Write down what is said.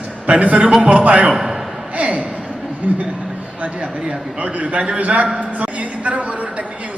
തനി സ്വരൂപം പുറത്തായോ? But yeah, very happy. Okay, thank you, Vishakh. So ഇത്തരം ഒരു ടെക്നിക്ക്.